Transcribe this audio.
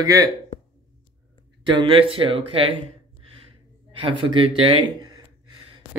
Forget, don't let you, okay? Have a good day.